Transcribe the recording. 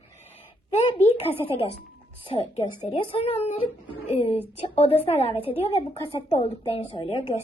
Ve bir kasete gösteriyor. Sonra onları odasına davet ediyor ve bu kasette olduklarını söylüyor.